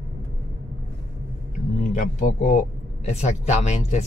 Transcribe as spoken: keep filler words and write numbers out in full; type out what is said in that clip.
Ni tampoco exactamente.